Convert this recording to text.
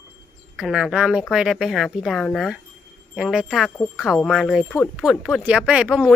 ขนาดว่าไม่ค่อยได้ไปหาพี่ดาวนะ ยังได้ท่าคุกเข่ามาเลยพูดพูดพูดเดี๋ยวไปให้พ่อหมู